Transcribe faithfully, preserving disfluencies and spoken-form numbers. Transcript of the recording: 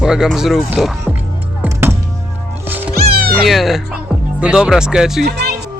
Błagam, zrób to. Nie. No dobra, sketchy.